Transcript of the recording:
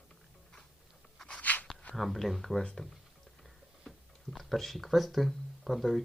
А, блін, квести. Тут перші квести падають.